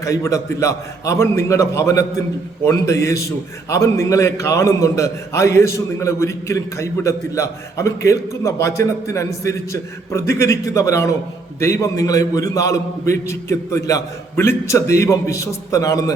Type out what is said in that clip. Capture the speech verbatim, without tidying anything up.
കൈവിടത്തില്ല. അവൻ നിങ്ങളുടെ ഭവനത്തിൽ ഉണ്ട്. യേശു അവൻ നിങ്ങളെ കാണുന്നുണ്ട്. ആ യേശു നിങ്ങളെ ഒരിക്കലും കൈവിടത്തില്ല. അവൻ കേൾക്കുന്ന വചനത്തിനനുസരിച്ച് പ്രതികരിക്കുന്നവരാണോ? ദൈവം നിങ്ങളെ ഒരു നാളും ഉപേക്ഷിക്കത്തില്ല. വിളിച്ച ദൈവം വിശ്വസ്തനാണെന്ന്.